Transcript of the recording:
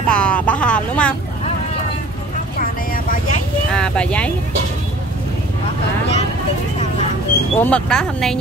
Bò hòm đúng không? Bò này bò giấy. À, bò giấy. Ủa mực đó hôm nay.